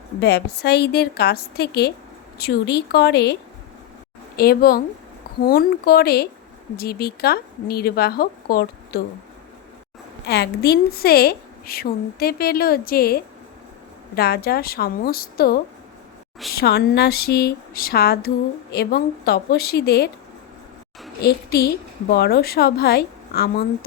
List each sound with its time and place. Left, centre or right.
0.2 s a woman's voice: left
4.4 s a woman's voice: left
10.2 s a woman's voice: left
21.2 s a woman's voice: left